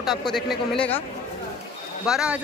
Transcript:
आपको देखने को मिलेगा। 12,000।